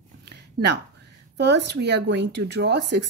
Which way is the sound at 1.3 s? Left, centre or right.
Right.